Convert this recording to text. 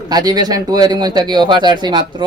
কাজী fashion 2 Karimganj থাকি offer ছাড়ছি মাত্র।